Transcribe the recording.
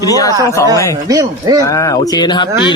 กิริยาช่องสองไง วิ่งวิ่ง โอเคนะครับปี